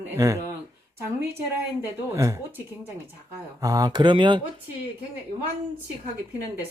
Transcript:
애들은 장미 제라인데도 꽃이 굉장히 작아요. 아, 그러면 꽃이 굉장히 요만칙하게 피는데.